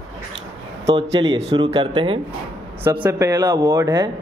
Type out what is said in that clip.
तो चलिए शुरू करते हैं। सबसे पहला वर्ड है।